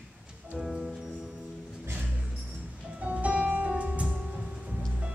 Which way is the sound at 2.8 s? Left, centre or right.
Right.